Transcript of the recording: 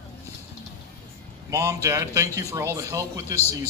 Mom, Dad, thank you for all the help with this season.